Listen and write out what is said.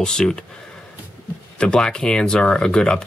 Suit. The black hands are a good